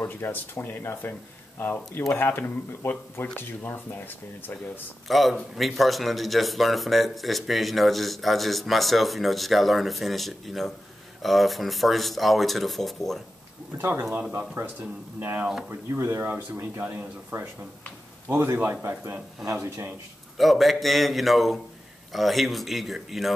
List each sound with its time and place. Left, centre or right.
0.0 s speech: left
5.0 s a man's voice: centre
13.7 s speech: right
20.3 s a man's voice: centre